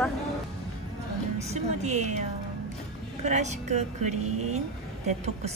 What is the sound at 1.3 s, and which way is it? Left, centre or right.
Music, centre.